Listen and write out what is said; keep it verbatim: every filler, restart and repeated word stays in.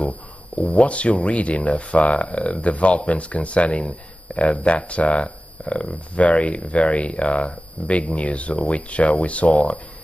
What's your reading of uh, developments concerning uh, that uh, uh, very, very uh, big news which uh, we saw?